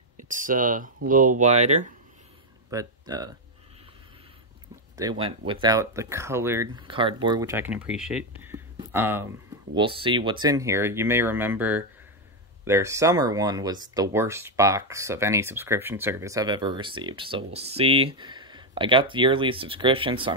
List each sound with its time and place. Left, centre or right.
0.2 s speech: centre
4.9 s speech: centre